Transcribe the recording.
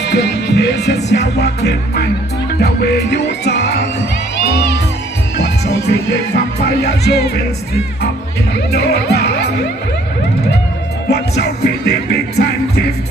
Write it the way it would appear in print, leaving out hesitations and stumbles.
The places you're walking, man, the way you talk. Watch out for the vampires who will split up in no time. Watch out for the big time thief.